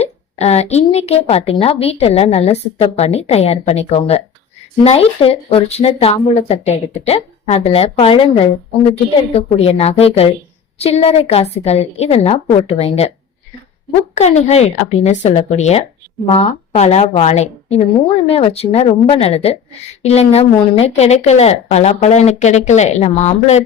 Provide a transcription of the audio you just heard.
இன்னைக்கே பாத்தீங்கன்னா வீட்டெல்லாம் நல்லா சுத்தம் பண்ணி தயார் பண்ணிக்கோங்க. நைட்டு ஒரு சின்ன தாம்பூல தட்டை எடுத்துட்டு அதுல பழங்கள், உங்ககிட்ட இருக்கக்கூடிய நகைகள், சில்லறை காசுகள் இதெல்லாம் போட்டு வைங்க. முக்கனிகள் அப்படின்னு சொல்லக்கூடிய மா, பலா, வாழை இது மூணுமே வச்சீங்கன்னா ரொம்ப நல்லது. இல்லைங்க மூணுமே கிடைக்கல, பலாப்பழம் எனக்கு கிடைக்கல, இல்ல மாம்பழம்.